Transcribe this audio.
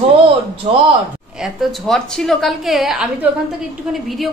ঝড়, ঝড়, এত ঝড় ছিল কালকে। আমি তো ওখান থেকে একটুখানি ভিডিও।